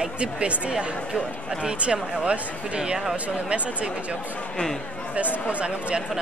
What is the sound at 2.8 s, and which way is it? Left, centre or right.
Speech, centre.